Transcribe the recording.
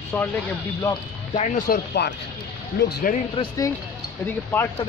Salt Lake FD Block dinosaur park looks very interesting. এদিকে পার্কটা।